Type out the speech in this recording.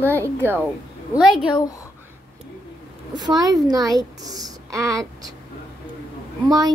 Lego Five Nights at My.